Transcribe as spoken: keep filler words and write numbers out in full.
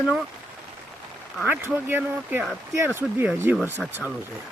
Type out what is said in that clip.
આઠ વાગ્યાનો કે અત્યાર સુધી હજી વરસાદ ચાલુ છે.